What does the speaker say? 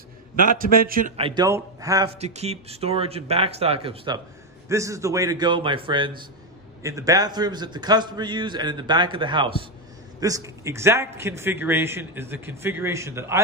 Not to mention, I don't have to keep storage and backstock of stuff. This is the way to go, my friends, in the bathrooms that the customer use and in the back of the house. This exact configuration is the configuration that I